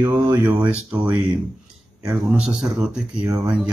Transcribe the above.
Yo estoy, algunos sacerdotes que llevaban ya.